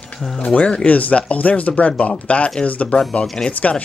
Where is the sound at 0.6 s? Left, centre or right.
Left.